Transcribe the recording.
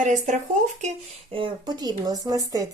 Перестраховки потрібно змастити.